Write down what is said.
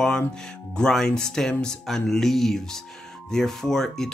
Grind stems and leaves. Therefore, it